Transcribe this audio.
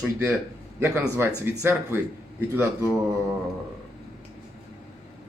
Що йде, як вона називається, від церкви і туди до.